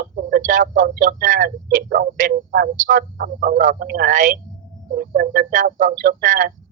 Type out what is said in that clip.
คุณพระเจ้าพระองค์เจ้าข้า ที่พระองค์เป็นความชอบธรรมของเราทั้งหลาย สรรเสริญพระเจ้าพระองค์เจ้าข้า